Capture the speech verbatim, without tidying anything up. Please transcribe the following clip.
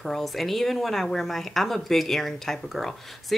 Pearls. And even when I wear my, I'm a big earring type of girl. So